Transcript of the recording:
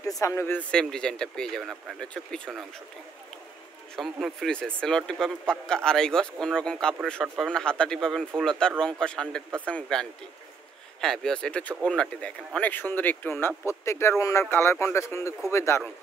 সামনে পিছনে সেম ডিজাইনটা পেয়ে যাবেন আপনার। এটা হচ্ছে পিছনের অংশটি সম্পূর্ণ ফ্রি সাইজ। সেলোয়ারটি পাবেন পাক্কা 2.5 গজ, কোনো রকম কাপড়ের শর্ট পাবেন না। হাতাটি পাবেন ফুল হাতার, রং কস 100% গ্যারান্টি। হ্যাঁ ভিউয়ার্স, এটা হচ্ছে ওড়নাটি দেখেন, অনেক সুন্দর একটি ওড়না। প্রত্যেকটার ওড়নার কালার কন্ট্রাস্ট কিন্তু খুবই দারুণ।